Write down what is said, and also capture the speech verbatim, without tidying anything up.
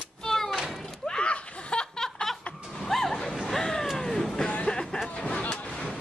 Forward.